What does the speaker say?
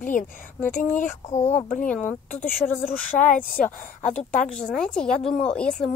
Блин, ну это нелегко, блин, он тут еще разрушает все. А тут также, знаете, я думал, если